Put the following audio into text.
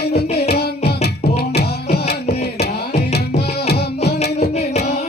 நன்னே நானா ஓ நானே நானே நன்னா நானே நன்னே.